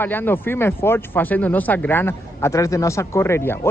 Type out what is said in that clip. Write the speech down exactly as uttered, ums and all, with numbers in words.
Trabalhando firme e forte, fazendo nossa grana atrás de nossa correria.